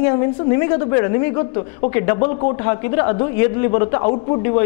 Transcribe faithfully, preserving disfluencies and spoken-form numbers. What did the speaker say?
Means ನಿಮಗದು ಬೇಡ, ನಿಮಗೆ ಗೊತ್ತು, okay, double coat ಹಾಕಿದರೆ ಅದು ಎಲ್ಲಿ ಬರುತ್ತೆ, ಔಟ್ಪುಟ್ ಡಿವೈಸ್.